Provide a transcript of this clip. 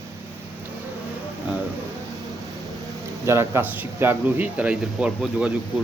আর যারা কাজ শিখতে আগ্রহী তারা ঈদের পর পর যোগাযোগ করবেন।